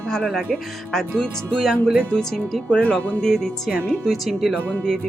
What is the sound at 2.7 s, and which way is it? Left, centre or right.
Speech, left.